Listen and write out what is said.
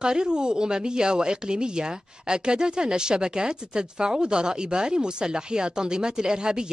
تقارير أممية وإقليمية أكدت أن الشبكات تدفع ضرائب لمسلحي التنظيمات الإرهابية.